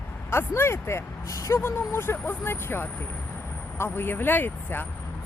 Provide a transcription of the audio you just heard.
А знаєте, що воно може означати? А виявляється,